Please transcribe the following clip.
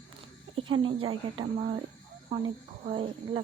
এখানে জায়গাটা আমার অনেক ভয়।